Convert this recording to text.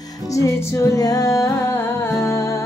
De te olhar.